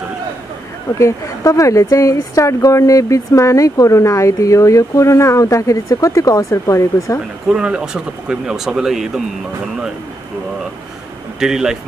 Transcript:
Okay, तपाईँहरूले चाहिँ start गर्ने बिचमा नै कोरोना आइदियो। यो कोरोना आउँदाखेरि चाहिँ कतिको असर परेको छ? होइन, कोरोनाले असर त पक्कै पनि अब सबैलाई एकदम भनौँ न डेली लाइफमा।